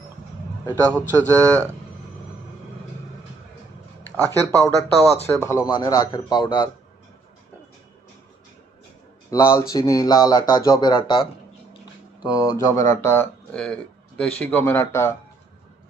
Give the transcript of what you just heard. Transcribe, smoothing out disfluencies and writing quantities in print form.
এটা হচ্ছে যে আখের পাউডারটাও আছে, ভালো মানের আখের পাউডার, লাল চিনি, লাল আটা, যবের আটা। তো যবের আটা, দেশি গমের আটা।